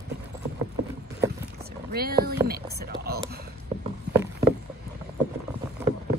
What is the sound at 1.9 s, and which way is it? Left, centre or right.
Speech, right.